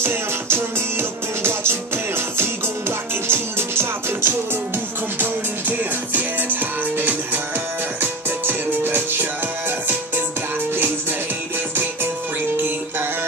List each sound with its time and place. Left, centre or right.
0.0 s music: right
11.7 s music: right